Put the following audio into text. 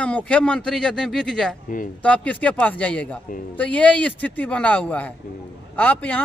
मुख्यमंत्री यदि बिक जाए तो आप किसके पास जाइएगा? तो ये स्थिति बना हुआ है। आप यहाँ।